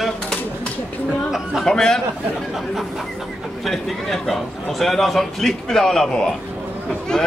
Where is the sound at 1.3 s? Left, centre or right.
Centre.